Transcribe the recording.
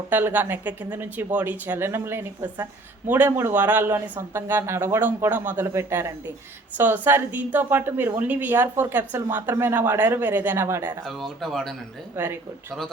టోటల్గా నెక్క కింద నుంచి బాడీ చలనం లేని పర్సన్ 3 వారాల్లోనే సొంతంగా నడవడం కూడా మొదలు పెట్టారండి. సో సార్, దీంతో పాటు మీరు only VR4 capsule మాత్రమేనా వాడారు, వేరేదైనా వాడారా? అవి ఒకటే వాడానండి. Very good. తర్వాత.